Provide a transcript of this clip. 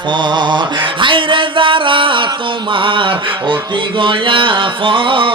হাইরে যারা তোমার অতি গয়া।